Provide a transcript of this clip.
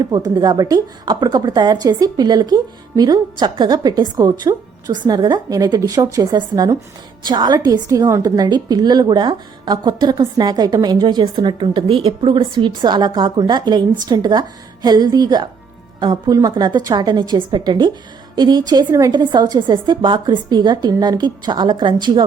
పోతుంది కాబట్టి అప్పటికప్పుడు తయారు చేసి పిల్లలకి మీరు చక్కగా పెట్టేసుకోవచ్చు. చూస్తున్నారు కదా, నేనైతే డిష్ అవుట్ చేసేస్తున్నాను. చాలా టేస్టీగా ఉంటుందండి. పిల్లలు కూడా కొత్త రకం snack item enjoy చేస్తున్నట్టు ఉంటుంది. ఎప్పుడు కూడా స్వీట్స్ అలా కాకుండా ఇలా ఇన్స్టెంట్గా హెల్దీగా పూల్ మఖనాతో చాట్ అనేది చేసి పెట్టండి. ఇది చేసిన వెంటనే సర్వ్ చేసేస్తే బాగా క్రిస్పీగా తినడానికి చాలా క్రంచీగా.